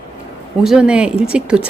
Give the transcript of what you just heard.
오전에 일찍 도착.